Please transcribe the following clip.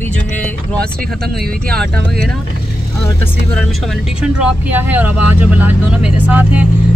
जो है ग्रॉसरी ख़त्म हुई हुई थी, आटा वगैरह, और तस्वीर और अरमिश को मैंने ट्यूशन ड्रॉप किया है और अब आज और बलाज दोनों मेरे साथ हैं।